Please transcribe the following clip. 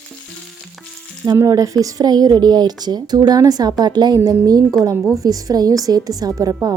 நம்மளோட fish ஃப்ரையும் ready ஆயிடுச்சு. சூடான சாப்பாட்டில் இந்த மீன் குழம்பும் ஃபிஷ் ஃப்ரையும் சேர்த்து சாப்பிட்றப்ப.